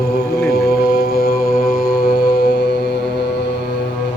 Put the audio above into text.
ഇല്ല ഇല്ല.